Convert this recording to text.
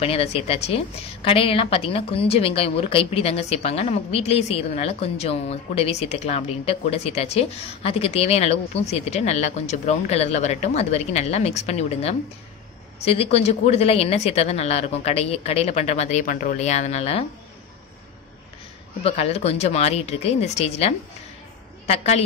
பண்ணி அதை சேர்த்தாச்சு. கடையிலலாம் பார்த்தீங்கன்னா கொஞ்சம் வெங்காயம் ஒரு கைப்பிடி தாங்க சேர்ப்பாங்க. நமக்கு வீட்டிலேயே செய்கிறதுனால கொஞ்சம் கூடவே சேர்த்துக்கலாம் அப்படின்ட்டு கூட சேர்த்தாச்சு. அதுக்கு தேவையான அளவு உப்பும் சேர்த்துட்டு நல்லா கொஞ்சம் ப்ரௌன் கலரில் வரட்டும். அது வரைக்கும் நல்லா மிக்ஸ் பண்ணி விடுங்க. ஸோ இது கொஞ்சம் கூடுதலாக எண்ணெய் சேர்த்தா தான் நல்லாயிருக்கும். கடையில் பண்ணுற மாதிரியே பண்ணுறோம் இல்லையா, அதனால் இப்போ கலர் கொஞ்சம் மாறிட்டு இருக்கு. இந்த ஸ்டேஜில் தக்காளி.